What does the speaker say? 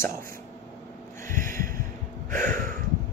Self.